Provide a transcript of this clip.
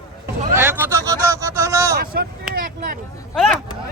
কত কত কত হলো? 1 লাখ।